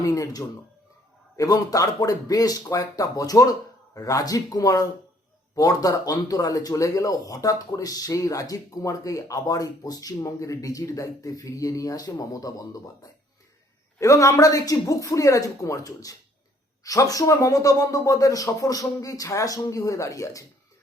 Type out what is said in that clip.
জামিনের জন্য। এবং তারপরে বেশ কয়েকটা বছর রাজীব কুমার পর্দার অন্তরালে চলে গেল। হঠাৎ করে সেই রাজীব কুমারকেই আবার এই পশ্চিমবঙ্গের ডিজির দায়িত্বে ফিরিয়ে নিয়ে আসে মমতা বন্দ্যোপাধ্যায়। এবং আমরা দেখছি বুক ফুলিয়ে রাজীব কুমার চলছে, সবসময় মমতা বন্দ্যোপাধ্যায়ের সফর সঙ্গী, ছায়াসঙ্গী হয়ে দাঁড়িয়ে আছে।